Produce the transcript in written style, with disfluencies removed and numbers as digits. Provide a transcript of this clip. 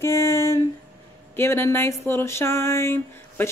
Skin, give it a nice little shine. But